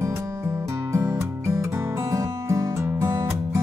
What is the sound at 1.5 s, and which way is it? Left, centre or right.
Music, right.